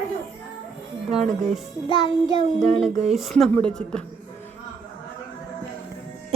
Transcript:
ഇതാണ് ഗൈസ്, ഇതാണ് ഗൈസ് നമ്മുടെ ചിത്രം.